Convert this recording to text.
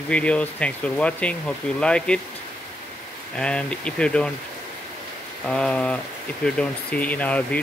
Videos. Thanks for watching. Hope you like it. And if you don't see in our video.